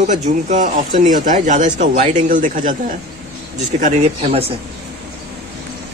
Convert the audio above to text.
का जूम का ऑप्शन नहीं होता है, ज़्यादा इसका वाइड एंगल देखा जाता है, जिसके कारण ये फेमस है।